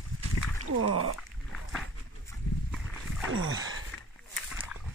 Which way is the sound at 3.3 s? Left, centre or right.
Right.